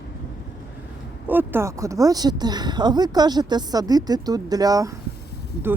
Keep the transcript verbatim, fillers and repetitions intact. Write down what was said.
Отак от, бачите? А ви кажете, садити тут для душі.